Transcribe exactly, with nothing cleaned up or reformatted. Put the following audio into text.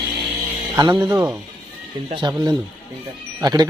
అన్నం తిందు, చేపలు తిందు. అక్కడ.